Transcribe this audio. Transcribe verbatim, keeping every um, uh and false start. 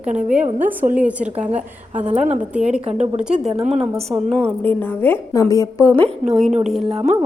ஏற்கனவே வந்து சொல்லி வச்சுருக்காங்க. அதெல்லாம் நம்ம தேடி கண்டுபிடிச்சி தினமும் நம்ம சொன்னோம் அப்படின்னாவே நம்ம எப்போவுமே நோய் நொடி இல்லாமல்.